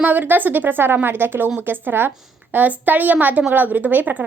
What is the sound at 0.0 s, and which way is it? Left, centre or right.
A woman's voice, right.